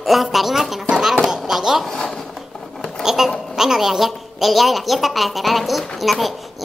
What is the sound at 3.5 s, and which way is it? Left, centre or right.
A woman's voice, centre.